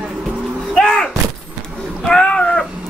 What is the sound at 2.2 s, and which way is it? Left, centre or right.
Cat, left.